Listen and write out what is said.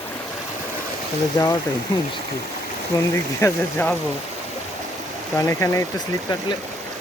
তাহলে যাওয়াটাই মুশকিল, কোন দিক দিয়ে যে যাবো, কারণ এখানে একটু স্লিপ কাটলে।